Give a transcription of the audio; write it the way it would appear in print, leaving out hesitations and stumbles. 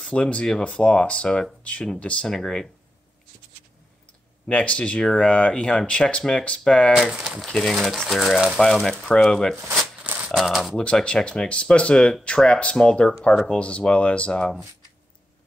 Flimsy of a floss, so it shouldn't disintegrate. Next is your Eheim Chex Mix bag. I'm kidding, that's their Biomec Pro, but looks like Chex Mix. It's supposed to trap small dirt particles as well as